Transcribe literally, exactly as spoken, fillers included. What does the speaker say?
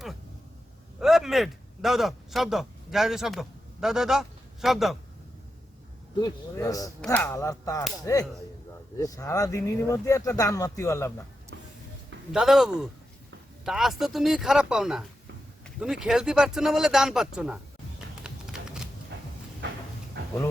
এ made, দাও দাও, সব দাও, যা যা সব দাও, দাও দাও দাও, সব দাও। ওরে শালার তাস রে, সারা দিনের মধ্যে একটা দান মারতে পারলাম না। দাদা বাবু, তাস তো তুমি খারাপ পাও না, তুমি খেলতে পারছো না বলে দান পাচ্ছ না।